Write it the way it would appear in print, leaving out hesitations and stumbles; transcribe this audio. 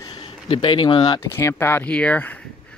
Debating whether or not to camp out here.